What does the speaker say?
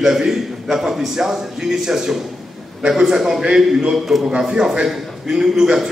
De la vie, l'apprentissage, l'initiation. La côte Saint-André, une autre topographie, en fait, une ouverture.